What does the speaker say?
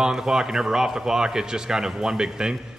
On the clock, you're never off the clock. It's just kind of one big thing.